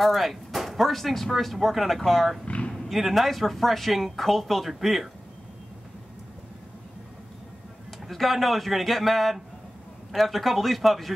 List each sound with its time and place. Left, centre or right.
0.0 s speech: centre
2.4 s a sound: left
3.0 s speech: centre
8.1 s speech: centre